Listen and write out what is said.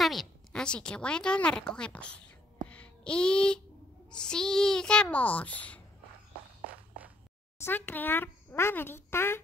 Está bien, así que bueno, la recogemos. Y sigamos. Vamos a crear maderita.